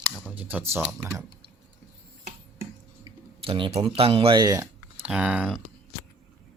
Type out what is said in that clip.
แล้วผมจะทดสอบนะครับ ตอนนี้ผมตั้งไว้